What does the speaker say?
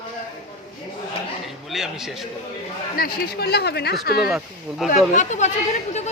এই বলেই আমি শেষ করব। না, শেষ করলে হবে না। শেষ করলে বলতে হবে। কত বছর ধরে পুজো?